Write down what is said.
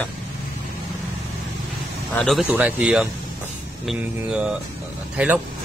Đối với tủ này thì mình thay lốc.